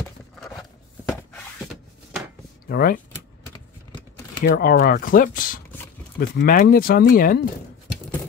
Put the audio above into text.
All right. Here are our clips with magnets on the end.